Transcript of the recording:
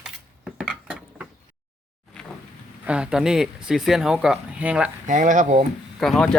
ต๋อนนี้สีเสี้ยนเฮาก็แห้งละ แห้งแล้วครับผม ก็เฮาจ